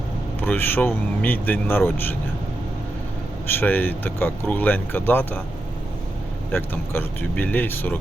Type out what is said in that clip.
Пройшов мій день народження. Ще й така кругленька дата. Як там кажуть, юбілей.